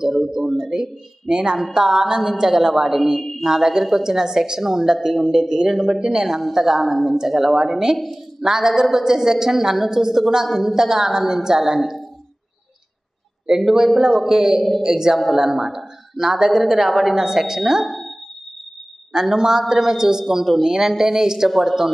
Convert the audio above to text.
జరుగుతూ ఉన్నది. నేను అంత ఆనందించగలవాడిని. నా దగ్గరికి వచ్చిన సెక్షన్ ఉండే తీరుని బట్టి నేను అంతగా ఆనందించగలవాడిని. నా దగ్గరకు వచ్చే సెక్షన్ నన్ను చూస్తూ కూడా ఇంతగా ఆనందించాలని, రెండు వైపులా ఒకే ఎగ్జాంపుల్ అన్నమాట. నా దగ్గరికి రాబడిన సెక్షన్ నన్ను మాత్రమే చూసుకుంటూ నేనంటేనే ఇష్టపడుతూ.